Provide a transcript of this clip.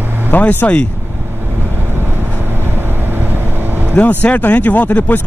Então é isso aí. Dando certo, a gente volta depois.